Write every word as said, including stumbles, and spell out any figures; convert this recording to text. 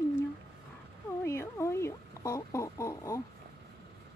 Oh, oh, oh, oh, oh, oh.